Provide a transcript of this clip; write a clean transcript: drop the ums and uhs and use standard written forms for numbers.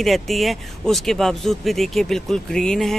रहती है, उसके बावजूद भी देखिए बिल्कुल ग्रीन है।